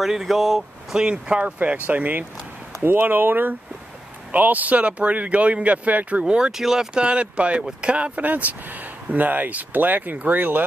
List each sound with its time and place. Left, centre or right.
0.0 s speech: centre; by 10.6 s right